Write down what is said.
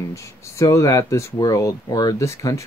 so that this world or this country